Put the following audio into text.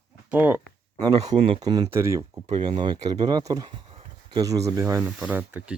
По рахунок коментарів, купив я новий карбюратор. Кажу, забігаю наперед, такий.